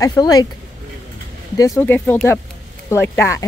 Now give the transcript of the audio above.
I feel like this will get filled up like that.